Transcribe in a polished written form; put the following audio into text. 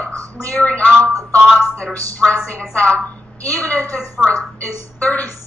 Clearing out the thoughts that are stressing us out, even if it's 30